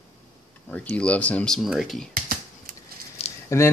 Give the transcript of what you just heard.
Ricky loves him some Ricky. And then